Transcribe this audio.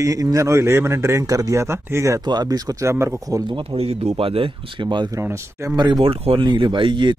Engine oil है, मैंने drain कर दिया था, ठीक है। तो अभी इसको चैम्बर को खोल दूंगा, थोड़ी सी धूप आ जाए उसके बाद फिर आना। चैम्बर की बोल्ट खोलने के लिए भाई ये।